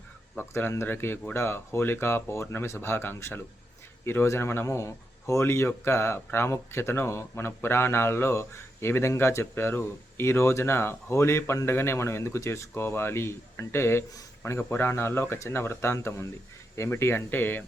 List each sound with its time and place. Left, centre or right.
0.3 s speech: left